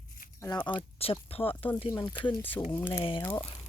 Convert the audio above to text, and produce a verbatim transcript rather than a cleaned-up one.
เราเอาเฉพาะต้นที่มันขึ้นสูงแล้ว